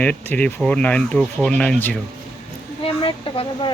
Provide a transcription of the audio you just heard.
83492490। ভাই, আমার একটা কথা বলার।